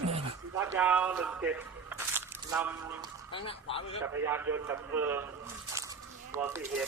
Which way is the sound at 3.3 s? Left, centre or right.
Centre.